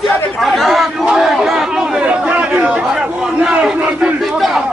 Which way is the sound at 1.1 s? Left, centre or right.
Centre.